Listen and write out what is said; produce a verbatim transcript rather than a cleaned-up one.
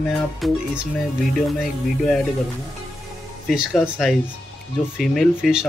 मैं आपको इसमें वीडियो में एक वीडियो ऐड करूँगा। फ़िश का साइज़, जो फीमेल फ़िश।